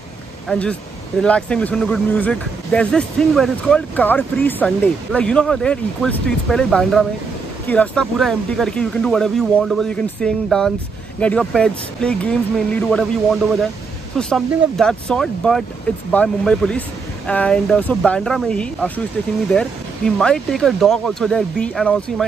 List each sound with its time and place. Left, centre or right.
0.5 s speech: centre
20.2 s speech: centre